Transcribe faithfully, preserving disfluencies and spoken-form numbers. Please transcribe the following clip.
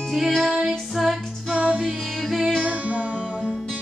Det är exakt vad vi vill ha.